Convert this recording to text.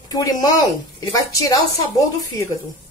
Porque o limão, ele vai tirar o sabor do fígado.